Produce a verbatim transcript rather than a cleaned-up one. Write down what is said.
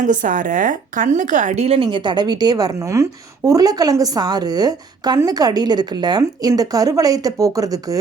சாறை கண்ணுக்கு அடியில் நீங்கள் தடவிட்டே வரணும். உருளைக்கிழங்கு சாறு கண்ணுக்கு அடியில் இருக்குல்ல, இந்த கருவளையத்தை போக்குறதுக்கு.